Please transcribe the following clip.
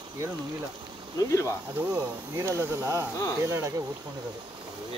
ಏನು ನುಂಗಿಲ್ಲ. ನುಂಗಿಲ್ವಾ? ಅದು ನೀರಲ್ಲದಲ್ಲ, ತೇಲಾಡಕ್ಕೆ ಊದ್ಕೊಂಡಿರೋದು.